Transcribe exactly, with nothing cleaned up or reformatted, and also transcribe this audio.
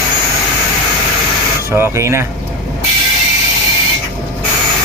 So okay na.